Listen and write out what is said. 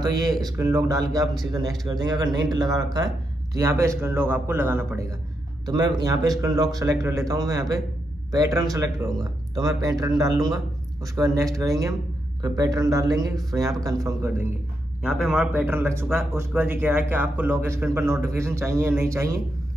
तो ये screen lock डाल के आप सीधा नेक्स्ट कर देंगे। अगर नहीं लगा रखा है तो यहाँ पे स्क्रीन लॉक आपको लगाना पड़ेगा। तो मैं यहाँ पे screen lock select कर लेता हूँ। मैं यहाँ पे पैटर्न सेलेक्ट करूँगा, तो मैं पैटर्न डाल लूँगा। उसके बाद नेक्स्ट करेंगे हम, फिर पैटर्न डाल लेंगे, फिर यहाँ पे कंफर्म कर देंगे। यहाँ पे हमारा पैटर्न लग चुका है। उसके बाद ये क्या है कि आपको लॉक स्क्रीन पर नोटिफिकेशन चाहिए या नहीं चाहिए।